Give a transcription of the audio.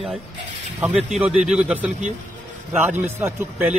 आए, हमने तीनों देवियों के दर्शन किए। राज मिश्रा चूंकि पहले।